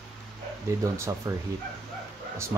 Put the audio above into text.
They don't suffer heat as much.